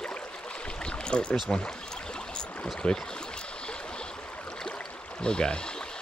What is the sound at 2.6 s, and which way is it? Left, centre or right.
Speech, left.